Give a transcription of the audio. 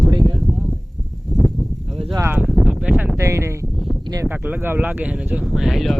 પડી ગયો. હવે જો આ બેઠા ને તઈને એને કાંક લગાવ લાગે છે ને, જો અહીં હાલ્યો.